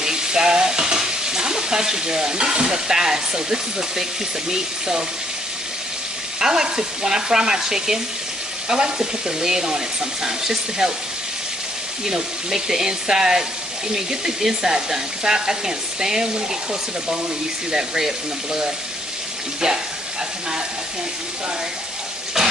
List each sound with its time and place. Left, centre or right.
0.0 s stir: centre
4.5 s speech: centre
6.4 s speech: centre
12.0 s speech: centre
17.6 s speech: centre
22.4 s water: centre